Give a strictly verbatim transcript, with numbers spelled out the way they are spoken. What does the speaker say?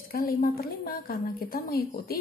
Kan lima per lima karena kita mengikuti.